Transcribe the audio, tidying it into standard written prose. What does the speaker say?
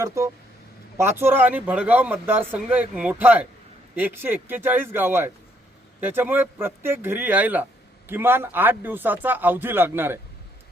करतो. पाचोरा आणि भडगाव मतदारसंघ एक मोठा आहे, 141 गावं आहेत, त्याच्यामुळे प्रत्येक घरी यायला किमान 8 दिवसाचा अवधी लागणार आहे.